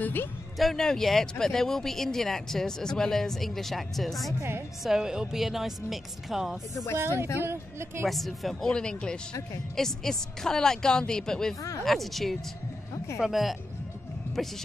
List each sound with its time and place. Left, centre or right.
0.0 s speech: left
0.6 s speech: centre
4.4 s speech: right
4.8 s speech: centre
7.0 s speech: right
8.1 s a woman's voice: centre